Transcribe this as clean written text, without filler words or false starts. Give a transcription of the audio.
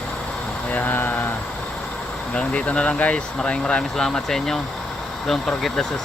Kaya hanggang dito na lang, guys. Maraming maraming salamat sa inyo. Don't forget the